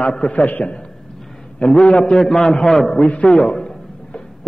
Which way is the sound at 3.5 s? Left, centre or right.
Centre.